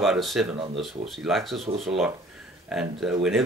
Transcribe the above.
Out of 7 on this horse. He likes this horse a lot, and whenever